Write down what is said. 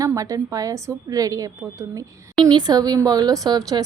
Mutton paya soup ready అయిపోతుంది. దీన్ని serving బౌల్లో సర్వ్.